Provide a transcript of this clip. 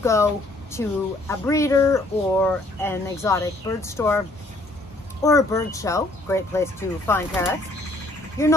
Go to a breeder or an exotic bird store or a bird show, great place to find parrots. You're